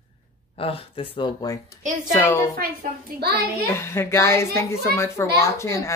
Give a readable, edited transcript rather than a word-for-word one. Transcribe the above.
Oh, this little boy. He's trying to find something to make. Guys, thank you so much for watching.